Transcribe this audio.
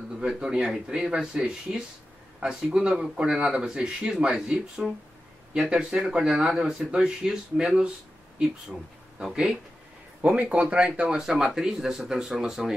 Do vetor em R3 vai ser x, a segunda coordenada vai ser x mais y, e a terceira coordenada vai ser 2x menos y, tá ok? Vamos encontrar então essa matriz dessa transformação.